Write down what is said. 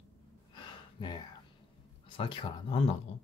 ねえ、さっきから何なの？